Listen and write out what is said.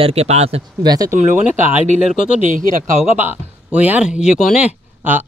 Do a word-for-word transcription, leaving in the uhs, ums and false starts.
के पास। वैसे तुम लोगों ने कार डीलर को तो देख ही रखा होगा। बा ओ यार ये कौन है? आ,